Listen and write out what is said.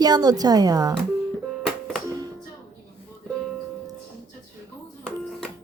피아노 차야. 진짜 우리 멤버들이 진짜 즐거운 사람이었어.